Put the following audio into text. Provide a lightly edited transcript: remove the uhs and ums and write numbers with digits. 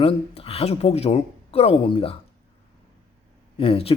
아주 보기 좋을 거라고 봅니다. 예, 즉.